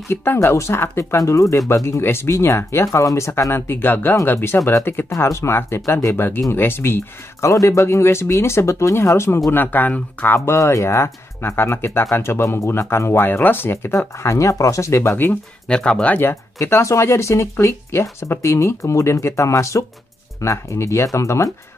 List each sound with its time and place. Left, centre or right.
0.1 s speech: left
7.4 s speech: left
9.5 s speech: left
13.9 s speech: left
15.7 s speech: centre
16.5 s speech: left